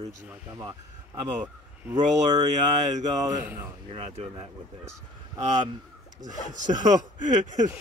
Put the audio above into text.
And like I'm a roller, yeah, I got all that. No, you're not doing that with this. So.